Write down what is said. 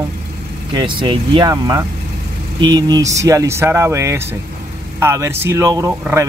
Que se llama inicializar ABS. A ver si logro reventar.